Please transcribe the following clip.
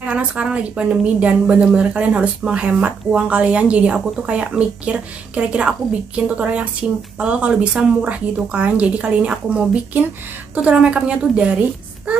Karena sekarang lagi pandemi dan bener-bener kalian harus menghemat uang kalian, jadi aku tuh kayak mikir kira-kira aku bikin tutorial yang simple, kalau bisa murah gitu kan. Jadi kali ini aku mau bikin tutorial makeupnya tuh dari